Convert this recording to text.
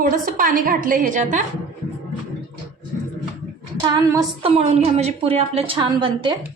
थोडंसं पाणी घातलं ह्याच्यात. छान मस्त मळून घ्या, म्हणजे पुरी आपल्या छान बनते.